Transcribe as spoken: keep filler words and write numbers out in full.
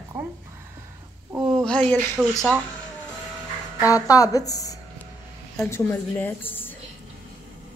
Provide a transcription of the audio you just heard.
وهي الحوته طابت، هانتوما البنات.